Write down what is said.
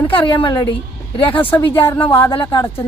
നിനക്കറിയാൻ മേലടി, രഹസ്യ വിചാരണ വാതിലൊക്കെ അടച്ച്.